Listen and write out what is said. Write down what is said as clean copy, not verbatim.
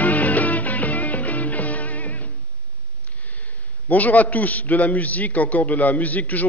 Bonjour à tous, de la musique, encore de la musique, toujours.